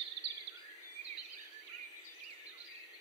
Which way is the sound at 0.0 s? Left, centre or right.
Right.